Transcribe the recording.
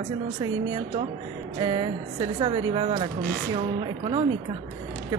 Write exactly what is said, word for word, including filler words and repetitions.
Haciendo un seguimiento, eh, se les ha derivado a la Comisión Económica, que